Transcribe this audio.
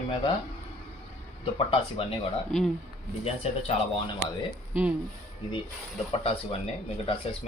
మీద దుపట్టాస్ ఇవన్నీ కూడా డిజైన్స్ అయితే చాలా బాగున్నాయి మాది. ఇది దుపట్టాస్ ఇవన్నీ మీకు డ్రెస్సెస్.